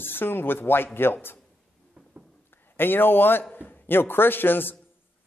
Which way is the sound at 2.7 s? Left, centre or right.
Left.